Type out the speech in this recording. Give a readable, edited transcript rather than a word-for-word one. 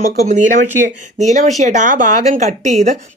നമുക്ക് നീലമഷിയായിട്ട് ആ ഭാഗം കട്ട് ചെയ്ത്.